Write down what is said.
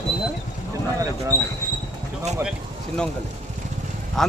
చిన్నొంగలి.